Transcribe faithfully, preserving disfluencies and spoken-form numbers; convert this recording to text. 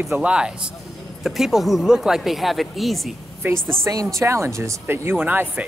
The lies. The people who look like they have it easy face the same challenges that you and I face.